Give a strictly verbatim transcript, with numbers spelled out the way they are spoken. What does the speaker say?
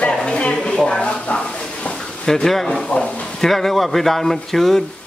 ไม่แห้งดีค่ะรอบสอง แต่ที่แรก ที่แรกนึกว่าเพดานมันชื้น